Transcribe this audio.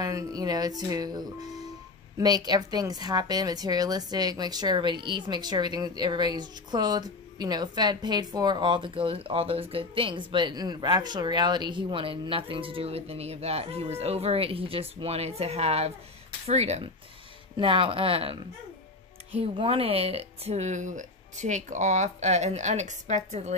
You know, to make everything happen, materialistic, make sure everybody eats, make sure everybody's clothed, you know, fed, paid for, all those good things. But in actual reality, he wanted nothing to do with any of that. He was over it. He just wanted to have freedom. Now, he wanted to take off and unexpectedly.